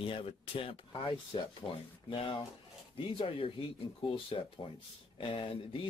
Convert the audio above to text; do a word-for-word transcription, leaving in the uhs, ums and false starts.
You have a temp high set point. Now, these are your heat and cool set points, and these